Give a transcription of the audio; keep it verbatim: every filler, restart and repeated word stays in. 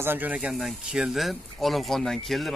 Azamjon akamdan keldi, Olimxondan keldi.